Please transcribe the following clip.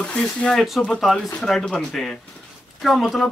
32 या 142 थ्रेड बनते हैं। का मतलब।